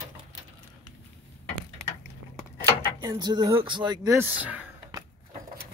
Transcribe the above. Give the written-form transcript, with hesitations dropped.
into the hooks like this.